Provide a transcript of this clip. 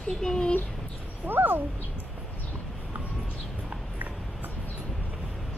Sige. Wow!